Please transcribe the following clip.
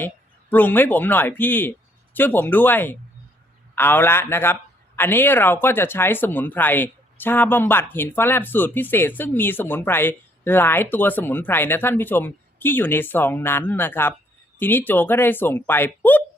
ปรุงให้ผมหน่อยพี่ ช่วยผมด้วย เอาละนะครับ อันนี้เราก็จะใช้สมุนไพร ชาบำบัดหินฟ้าแลบสูตรพิเศษ ซึ่งมีสมุนไพรหลายตัวสมุนไพรนะท่านผู้ชมที่อยู่ในซองนั้นนะครับ ทีนี้โจก็ได้ส่งไปปุ๊บ